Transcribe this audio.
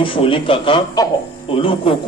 Foli ka kan. Olu ko.